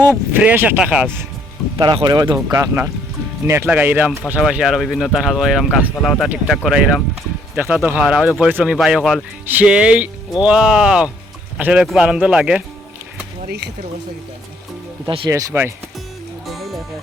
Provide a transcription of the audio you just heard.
খুব ফ্রেশ একটা কাজ তারা করে। হয়তো হুক্কা আপনার নেট লাগাইরাম, পাশাপাশি আরও বিভিন্ন তার কাজ করাইরাম, গাছপালাও তা ঠিকঠাক করাইরাম। দেখতা তো পারা ওই পরিশ্রমী ভাই অকল সেই, ওয়াও, আসলে খুব আনন্দ লাগে। তোমার এই ক্ষেতের অবস্থা কিতা? এটা শেষ ভাই।